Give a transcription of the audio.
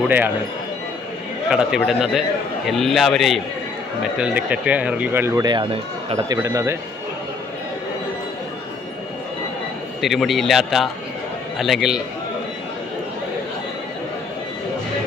കൂടെയാണ് കടത്തിവിടുന്നത്. എല്ലാവരെയും മെറ്റൽ ഡിറ്റക്ടറുകളിലൂടെയാണ് കടത്തിവിടുന്നത്. തിരുമുടിയില്ലാത്ത അല്ലെങ്കിൽ.